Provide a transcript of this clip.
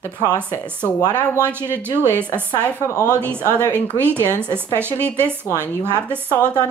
the process. So what I want you to do is, aside from all these other ingredients, especially this one, you have the salt on